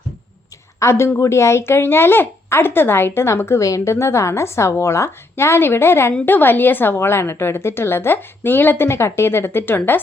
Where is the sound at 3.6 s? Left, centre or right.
Left.